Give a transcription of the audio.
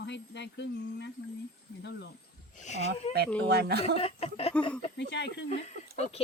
ให้ได้ครึ่งนะวันนี้ไม่ต้องหลง อ๋อแปดตัวเนาะ ไม่ใช่ครึ่งนะ โอเค